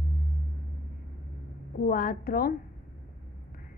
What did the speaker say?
Cuatro.